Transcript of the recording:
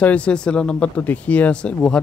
বিচাৰিছে, চেলৰ নম্বৰটো দেখিয়ে আছে, গুৱাহাটী।